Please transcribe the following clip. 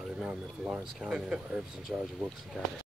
Now I'm in Lawrence County, and Irv's in charge of Wilkinson County.